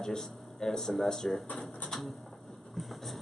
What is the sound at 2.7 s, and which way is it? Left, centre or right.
Vehicle, centre.